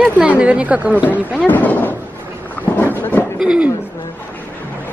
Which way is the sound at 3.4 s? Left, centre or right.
Centre.